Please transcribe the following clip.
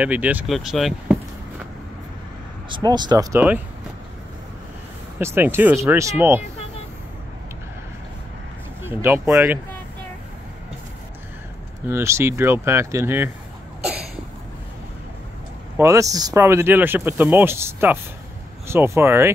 Heavy disc looks like. Small stuff though, eh? This thing too is very small. And dump wagon. Another seed drill packed in here. Well, this is probably the dealership with the most stuff so far, eh?